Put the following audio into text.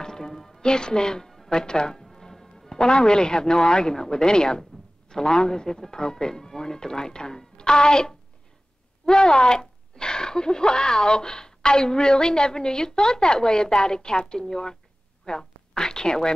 Costume. Yes, ma'am. But, well, I really have no argument with any of it, so long as it's appropriate and worn at the right time. Wow. I really never knew you thought that way about it, Captain York. Well, I can't wear